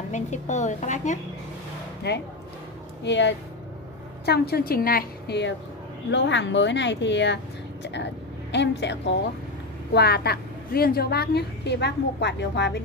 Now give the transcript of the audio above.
Bên shipper các bác nhé. Đấy. Thì trong chương trình này thì lô hàng mới này thì em sẽ có quà tặng riêng cho bác nhé. Khi bác mua quạt điều hòa bên.